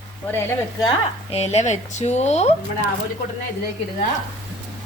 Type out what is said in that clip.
ഒരില വെക്കുക. ഇല വെച്ചു. നമ്മുടെ ആവോലിക്കുട്ടനെ ഇതിലേക്ക് ഇടുക.